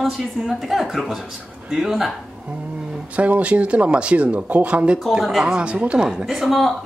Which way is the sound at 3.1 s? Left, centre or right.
Right.